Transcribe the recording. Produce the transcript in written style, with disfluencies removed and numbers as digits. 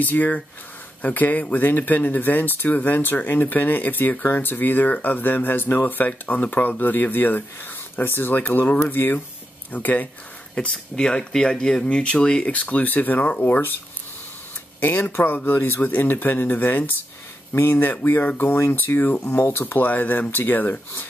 Easier. Okay, with independent events, two events are independent if the occurrence of either of them has no effect on the probability of the other. This is like a little review, okay? It's like the idea of mutually exclusive in our ORs. And probabilities with independent events mean that we are going to multiply them together.